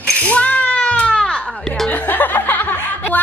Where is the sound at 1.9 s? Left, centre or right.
Left.